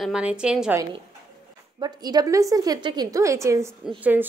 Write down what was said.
মানে চেঞ্জ হয়নি। But EWS এর ক্ষেত্রে কিন্তু এই চেঞ্জটা।